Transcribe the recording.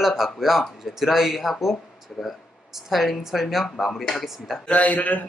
잘라봤고요. 이제 드라이하고 제가 스타일링 설명 마무리하겠습니다. 드라이를.